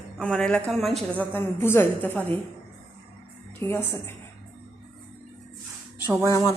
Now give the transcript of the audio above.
আমার এলাকার মানুষের যাতে আমি বুঝাই দিতে পারি, ঠিক আছে? সবাই আমার।